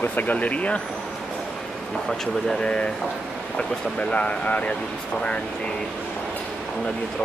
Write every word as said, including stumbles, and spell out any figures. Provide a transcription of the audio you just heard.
Questa galleria vi faccio vedere tutta questa bella area di ristoranti, una dietro.